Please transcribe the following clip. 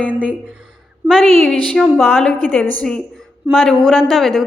మరి ఈ విషయం బాలుకి తెలిసి మరి ఊరంతా వెతుకుతూ.